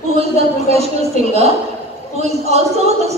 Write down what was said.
Who is a professional singer, who is also the